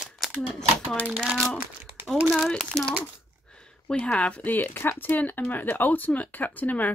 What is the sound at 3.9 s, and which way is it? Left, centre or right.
Speech, left.